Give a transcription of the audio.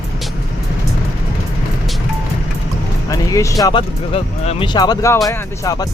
आणि हे शाबाद म्हणजे शाबाद गाव आहे आणि ते शाबाद.